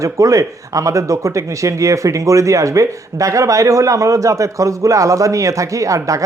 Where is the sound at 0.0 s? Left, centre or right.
Right.